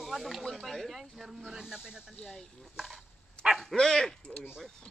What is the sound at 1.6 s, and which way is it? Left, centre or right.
Speech, centre.